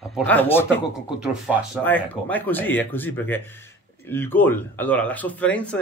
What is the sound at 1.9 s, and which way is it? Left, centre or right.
Speech, centre.